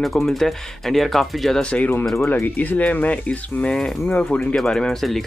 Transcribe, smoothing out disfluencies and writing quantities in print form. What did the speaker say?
को मिलता है। एंड यार काफ़ी ज़्यादा सही रोम मेरे को लगी, इसलिए मैं इसमें MIUI 14 के बारे में वैसे लिखा।